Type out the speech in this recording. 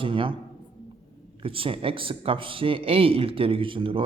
그치? X 값이 A일 때를 기준으로.